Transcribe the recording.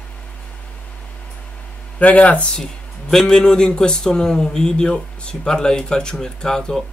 Ragazzi, benvenuti in questo nuovo video. Si parla di calciomercato.